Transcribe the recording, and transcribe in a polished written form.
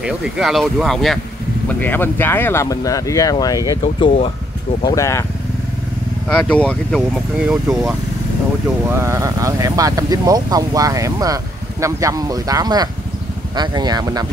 Hiểu thì cứ alo Vũ Hồng nha. Mình rẽ bên trái là mình đi ra ngoài cái chỗ chùa Phổ Đà. Một cái ngôi chùa ở hẻm 391 thông qua hẻm 518 ha. Căn nhà mình nằm.